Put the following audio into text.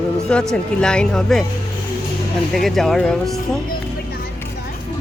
বুঝতে পারছেন কি লাইন হবে এখান থেকে যাওয়ার ব্যবস্থা।